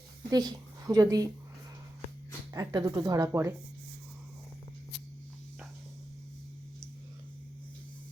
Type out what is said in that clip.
দেখি যদি একটা দুটো ধরা পড়ে।